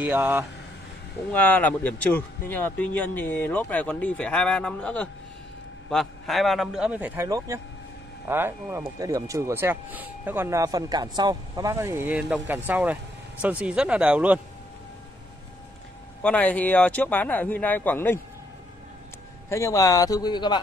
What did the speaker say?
Cũng là một điểm trừ. Thế nhưng mà tuy nhiên thì lốp này còn đi phải 2-3 năm nữa cơ. Vâng, 2-3 năm nữa mới phải thay lốp nhé. Đấy, cũng là một cái điểm trừ của xe. Thế còn phần cản sau, các bác có thể nhìn đồng cản sau này, sơn xi rất là đều luôn. Con này thì trước bán là Hyundai Quảng Ninh. Thế nhưng mà thưa quý vị các bạn,